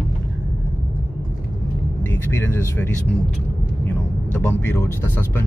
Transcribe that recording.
The experience is very smooth. You know, the bumpy roads, the suspension.